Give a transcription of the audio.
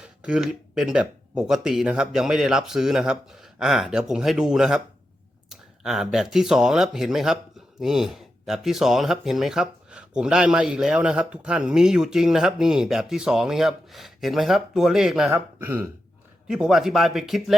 คือเป็นแบบปกตินะครับ ยังไม่ได้รับซื้อนะครับ เดี๋ยวผมให้ดูนะครับ แบบที่สองนะครับเห็นไหมครับ นี่แบบที่สองนะครับเห็นไหมครับ ผมได้มาอีกแล้วนะครับ ทุกท่านมีอยู่จริงนะครับ นี่แบบที่สองนี่ครับ เห็นไหมครับ ตัวเลขนะครับ ที่ผมอธิบายไปคลิปแรก